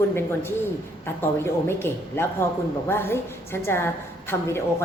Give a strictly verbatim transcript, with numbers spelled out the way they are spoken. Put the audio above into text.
คุณเป็นคนที่ตัดต่อวิดีโอไม่เก่ง แล้วพอคุณบอกว่าเฮ้ยฉันจะทำวิดีโอ